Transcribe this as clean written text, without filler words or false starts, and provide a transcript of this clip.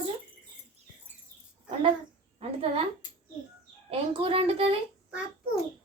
వండుతుందా? ఏం కూర వండుతుంది? పప్పు.